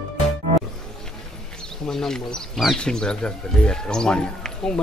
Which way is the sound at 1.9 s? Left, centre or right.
Centre.